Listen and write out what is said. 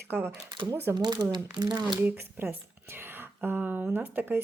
Цікава, тому замовили на AliExpress. У нас така.